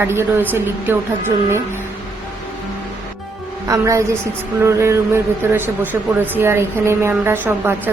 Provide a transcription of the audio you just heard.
দাঁড়িয়ে রয়েছে লিফটে ওঠার জন্যে। আমরা এই যে 6 ফ্লোরের রুমের ভেতরে এসে বসে পড়েছি, আর এখানে ম্যামরা সব বাচ্চা।